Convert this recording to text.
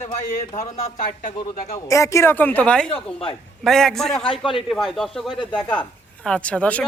ভাই, এ ধারণা চারটা গরু দেখাবো। একই রকম তো ভাই? একই রকম ভাই। ভাই, একবারে হাই কোয়ালিটি ভাই, দর্শক ভাইদের দেখান। আচ্ছা দর্শক।